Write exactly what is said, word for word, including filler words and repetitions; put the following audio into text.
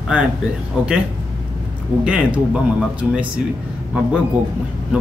Anyen pè, ok? Ou genyen tou ban mwen, m ap di w mèsi wi. M ap bwè gwòg mwen.